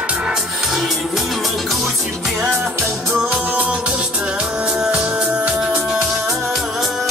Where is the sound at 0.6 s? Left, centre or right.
Centre.